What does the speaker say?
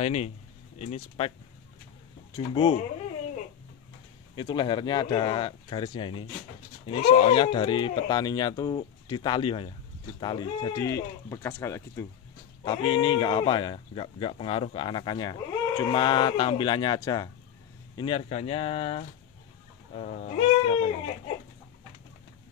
Nah, ini spek jumbo. Itu lehernya ada garisnya ini. Ini soalnya dari petaninya tuh ditali ya, ditali. Jadi bekas kayak gitu. Tapi ini nggak apa ya, nggak pengaruh ke anakannya. Cuma tampilannya aja. Ini harganya berapa ya?